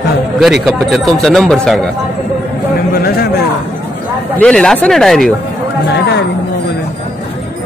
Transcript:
घरी कपचर. तुमचा नंबर सांगा. नंबर नाही सांगता येत. लिहिलेला असं ना डायरी? नाही, डायरी मोबाईल.